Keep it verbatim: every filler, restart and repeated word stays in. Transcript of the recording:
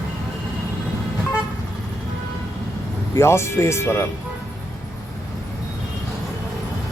வியாஸ்வேஸ்வரர்.